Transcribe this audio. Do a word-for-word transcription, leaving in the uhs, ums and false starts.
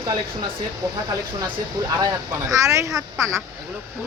Collection আছে, কোঠা collection আছে, ফুল আড়াই হাত পানা। আড়াই হাত পানা। এগুলো ফুল।